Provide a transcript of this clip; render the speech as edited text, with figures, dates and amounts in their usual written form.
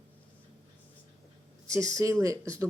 Ці сили здобувають.